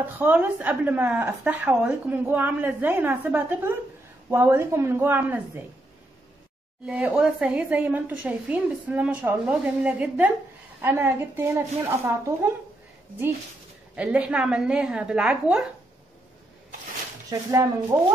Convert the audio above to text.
خالص قبل ما افتحها واوريكم من جوه عامله إزاي. أنا هسيبها تبرد وهوريكم من جوه عامله إزاي. القرص اهي زي ما أنتم شايفين، بسم الله ما شاء الله جميلة جدا. أنا جبت هنا اتنين قطعتهم، دي اللي إحنا عملناها بالعجوه شكلها من جوه.